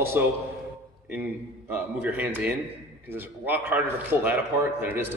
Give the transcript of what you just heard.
Also, move your hands in, because it's a lot harder to pull that apart than it is to